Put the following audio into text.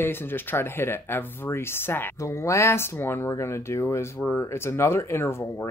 And just try to hit it every set. The last one we're going to do is it's another interval workout.